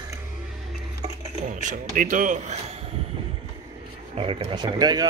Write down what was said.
Un segundito. A ver que no se me caiga.